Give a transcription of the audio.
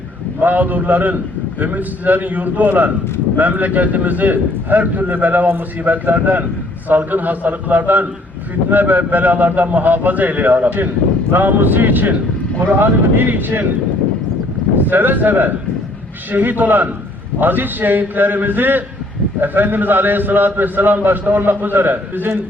Mağdurların, ümitsizlerin yurdu olan memleketimizi her türlü bela ve musibetlerden, salgın hastalıklardan, fitne ve belalardan muhafaza eyle ya Rabbi. Namusu için, Kur'an-ı din için seve seve şehit olan aziz şehitlerimizi Efendimiz Aleyhisselatü Vesselam başta olmak üzere bizim.